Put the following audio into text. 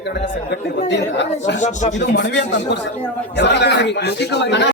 ಕರ್ನಾಟಕ ಸಂಘಟನೆ ವತಿಯಿಂದ ಇದು ಮನವಿ ಅಂತ ಅನ್ಕೋರಿ ಸರ್.